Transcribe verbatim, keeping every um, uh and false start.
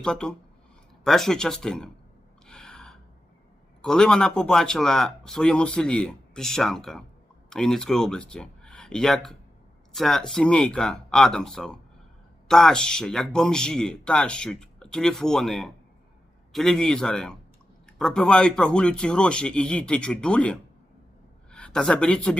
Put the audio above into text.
Виплату першої частини. Коли вона побачила в своєму селі Піщанка Вінницької області, як ця сімейка Адамсов таще, як бомжі, тащуть телефони, телевізори, пропивають, прогулюють ці гроші і їй тичуть дулі, та заберіть собі.